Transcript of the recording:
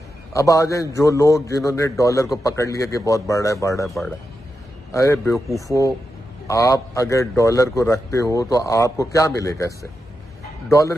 अब आ जाएं जो लोग जिन्होंने डॉलर को पकड़ लिया कि बहुत बढ़ रहा है, बढ़ रहा है, बढ़ रहा है। अरे बेवकूफ़ो, आप अगर डॉलर को रखते हो तो आपको क्या मिलेगा इससे? डॉलर।